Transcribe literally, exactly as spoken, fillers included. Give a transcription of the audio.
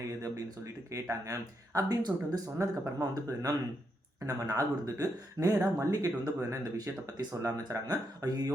ஏது அப்படின்னு சொல்லிட்டு கேட்டாங்க அப்படின்னு சொல்லிட்டு வந்து சொன்னதுக்கப்புறமா வந்து பார்த்தீங்கன்னா நம்ம நாகு இருந்துட்டு நேராக மல்லிகிட்ட வந்து பார்த்தீங்கன்னா இந்த விஷயத்தை பற்றி சொல்ல ஆரம்பிச்சுறாங்க. ஐயோ!